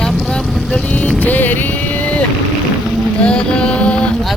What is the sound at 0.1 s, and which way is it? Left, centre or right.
Vehicle, centre.